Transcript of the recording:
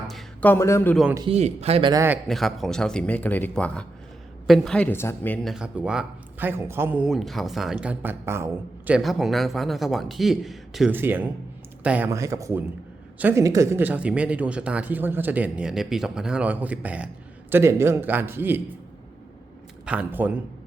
ก็มาเริ่มดูดวงที่ไพ่ใบแรกนะครับของชาวราศีเมษกันเลยดีกว่า เป็นไพ่ The Judgment นะครับหรือว่าไพ่ของข้อมูลข่าวสารการปัดเป่าจะเห็นภาพของนางฟ้านางสวรรค์ที่ถือเสียงแต่มาให้กับคุณฉะนั้นสิ่งที่เกิดขึ้นกับชาวราศีเมษในดวงชะตาที่ค่อนข้างจะเด่นเนี่ยในปี 2568 จะเด่นเรื่องการที่ ผ่านพ้น